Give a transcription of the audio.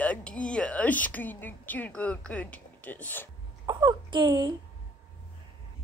Okay.